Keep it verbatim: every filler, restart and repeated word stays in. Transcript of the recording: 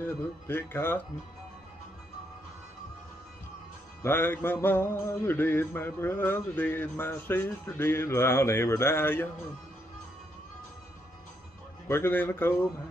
Never pick cotton. Like my mother did, my brother did, my sister did. I'll never die young. Working in a coal mine.